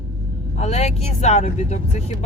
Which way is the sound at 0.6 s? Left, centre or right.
Left.